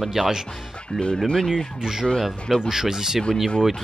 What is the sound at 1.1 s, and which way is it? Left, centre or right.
Speech, left.